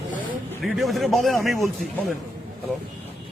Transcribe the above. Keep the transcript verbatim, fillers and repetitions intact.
Duty অফিসারকে বলেন, আমি বলছি, বলেন। হ্যালো।